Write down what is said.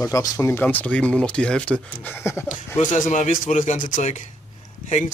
Da gab es von dem ganzen Riemen nur noch die Hälfte. Bloß, dass ihr mal wisst, wo das ganze Zeug hängt.